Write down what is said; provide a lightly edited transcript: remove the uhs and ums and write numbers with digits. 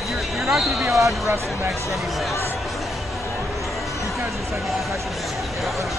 You're not going to be allowed to wrestle next anyways. Because it's like a concussion thing. They don't let